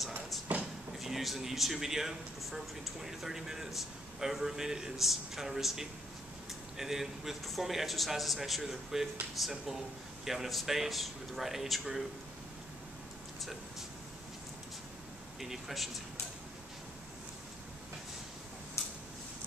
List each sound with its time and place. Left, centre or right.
0.5 s a sound: right
0.9 s a man's voice: centre
13.4 s vehicle: centre
15.4 s speech: centre